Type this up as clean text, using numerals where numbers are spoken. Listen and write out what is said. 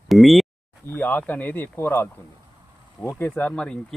మీ ఈ ఆకు అనేది ఎక్కువ రాలుతుంది. ఓకే సార్, మరి ఇంకే.